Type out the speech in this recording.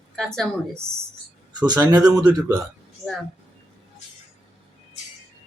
কাঁচামরিচ। শসা না দেবো দুই টুকরা? না।